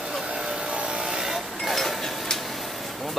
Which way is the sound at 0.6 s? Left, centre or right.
Right.